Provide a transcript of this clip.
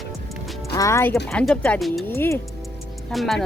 아, 이게 반접짜리 3만원.